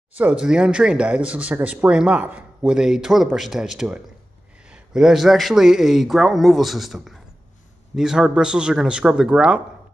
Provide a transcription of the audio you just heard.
So to the untrained eye, this looks like a spray mop with a toilet brush attached to it. But that is actually a grout removal system. These hard bristles are going to scrub the grout.